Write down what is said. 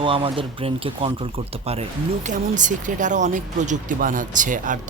আমাদের ব্রেনকে কন্ট্রোল করতে পারে। লুক এমন সিক্রেট আরো অনেক প্রযুক্তি বানাচ্ছে, আর।